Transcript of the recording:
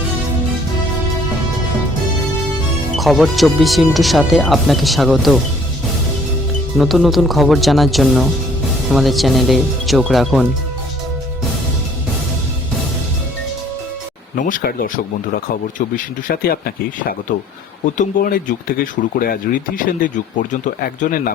খবর 24 ইন্টুর সাথে আপনাকে স্বাগত। নতুন নতুন খবর জানার জন্য আমাদের চ্যানেলে চোখ রাখুন। নমস্কার দর্শক বন্ধুরা, খবর 24 ইন্টুর সাথে আপনাকে স্বাগত। উত্তম কুমারের যুগ থেকে শুরু করে আজ ঋদ্ধি সেনদের যুগ পর্যন্ত একজনের নাম।